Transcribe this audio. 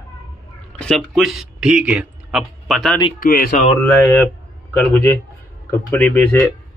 सब कुछ ठीक है। अब पता नहीं क्यों ऐसा हो रहा है। कल मुझे कंपनी में से।